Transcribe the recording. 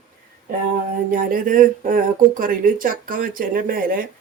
ഞാനത് കുക്കറിൽ ചക്ക വെച്ചതിന്റെ മേലെ.